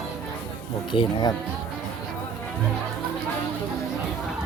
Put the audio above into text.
โอเคนะครับ